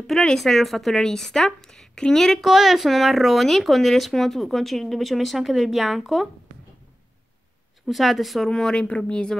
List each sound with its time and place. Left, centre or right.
0.4 s a woman's voice: centre
2.4 s speech: centre
7.8 s speech: centre
8.5 s a woman's voice: centre
8.8 s speech: left